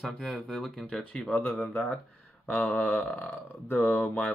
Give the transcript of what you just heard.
Something that they're looking to achieve. Other than that, my